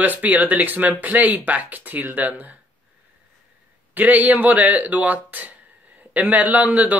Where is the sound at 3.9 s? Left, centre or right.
Right.